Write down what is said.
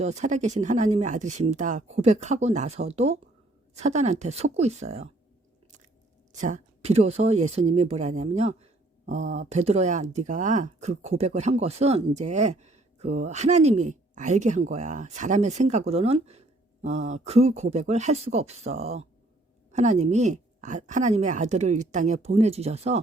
살아계신 하나님의 아들이십니다. 고백하고 나서도 사단한테 속고 있어요. 자, 비로소 예수님이 뭐라냐면요. 베드로야, 네가 그 고백을 한 것은 이제 그 하나님이 알게 한 거야. 사람의 생각으로는 그 고백을 할 수가 없어. 하나님이 하나님의 아들을 이 땅에 보내주셔서.